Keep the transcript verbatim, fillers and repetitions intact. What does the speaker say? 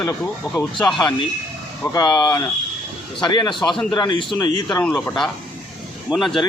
ఒక ఉత్సాహాన్ని, ఒక సరైన స్వాతంత్రాన్ని ఇస్తున్న ఈ తరం లోపట మొన్న జరిగిన.